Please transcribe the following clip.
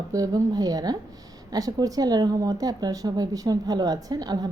আপু এবং ভাইয়ারা, আশা করছি আল্লাহর রহমতে আপনারা সবাই ভীষণ ভালো আছেন।